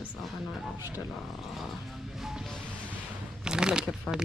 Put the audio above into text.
Ist auch ein neuer Aufsteller. Vanillekipferl.